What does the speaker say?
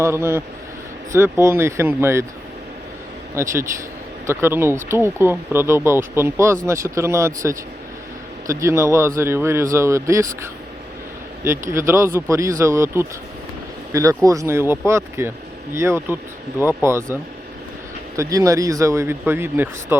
Це повний хендмейд. Значить, токарнув втулку, продовбав шпонпаз на 14. Тоді на лазері вирізали диск, який відразу порізали отут біля кожної лопатки є отут два паза. Тоді нарізали відповідних вставок.